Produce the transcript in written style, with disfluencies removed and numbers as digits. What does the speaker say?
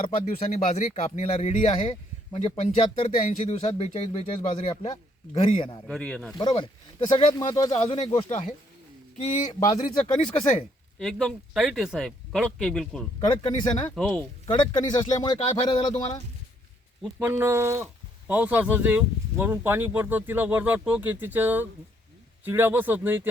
4-5 दिवसांनी बाजरी कापणीला रेडी आहे. म्हणजे 75 ते 80 दिवसात 42 42 बाजरी आपल्या घरी येणार आहे. घरी येणार. बरोबर आहे. तर सगळ्यात महत्त्वाचं अजून एक गोष्ट आहे की बाजरीचं कणीस कसं आहे? एकदम टाईट आहे साहेब, कडक आहे बिलकुल. कडक कणीस आहे ना? हो. कडक कणीस असल्यामुळे काय फायदा झाला तुम्हाला? उत्पन्न, पावसाचं जे वरून पाणी पडतं, तिला वरदा टोक आहे, तिच्या चिड्या बसत नाही.